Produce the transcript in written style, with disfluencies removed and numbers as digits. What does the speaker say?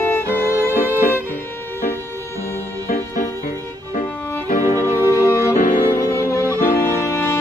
(no speech)